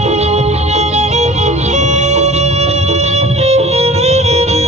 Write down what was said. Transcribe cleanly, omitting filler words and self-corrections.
(no speech)